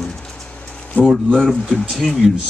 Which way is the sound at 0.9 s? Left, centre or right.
Left.